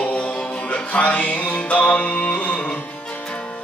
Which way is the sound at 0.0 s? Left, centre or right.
Left.